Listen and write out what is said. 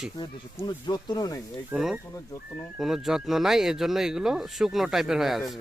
কোনো যত্ন নেই, কোনো যত্ন, কোনো যত্ন নাই, এজন্য এগুলো শুকনো টাইপের হয়ে আছে।